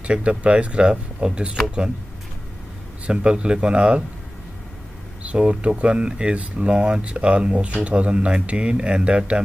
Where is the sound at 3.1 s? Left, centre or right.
Centre.